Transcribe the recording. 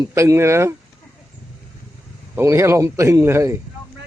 ตึงเลยนะ ตรงนี้ลมตึงเลย ลม